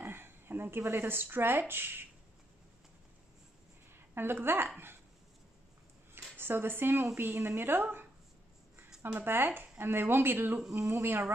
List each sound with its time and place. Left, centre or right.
0.0 s speech: right
3.9 s a woman's voice: right
6.1 s a sound: right
7.2 s speech: right
9.2 s speech: right